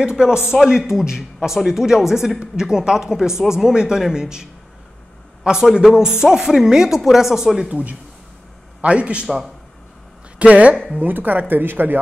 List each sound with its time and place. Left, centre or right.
0.0 s a woman's voice: centre
7.7 s a man's voice: right
10.4 s a man's voice: right
11.0 s speech: right